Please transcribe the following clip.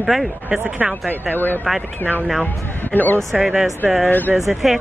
Boat. It's a canal boat though, we're by the canal now. And also there's a theatre.